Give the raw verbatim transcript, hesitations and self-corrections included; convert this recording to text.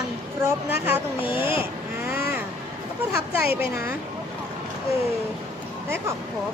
ครบนะคะตรงนี้ อ่า ก็ประทับใจไปนะ เออ ได้ของครบ